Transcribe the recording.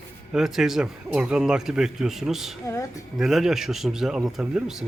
Evet teyzem, organ nakli bekliyorsunuz. Evet. Neler yaşıyorsunuz, bize anlatabilir misiniz?